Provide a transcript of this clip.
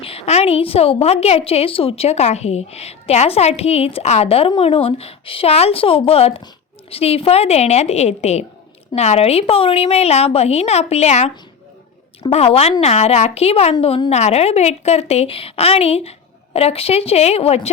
आणि सौभाग्याचे सूचक आहे. त्यासाठीच आदर म्हणून शालसोबत श्रीफळ देण्यात येते. नारळी पौर्णिमेला बहीण आपल्या भावांना राखी बांधून नारळ भेट करते आणि रक्षेचे वचन.